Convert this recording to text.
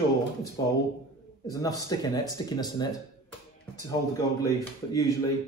Sure, it's bowl. There's enough stick in it, stickiness in it, to hold the gold leaf, but usually